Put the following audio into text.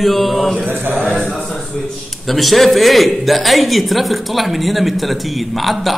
أبيض. أصلا switch. ده مش شايف إيه ده؟ اي traffic طالع من هنا من 30 معدى.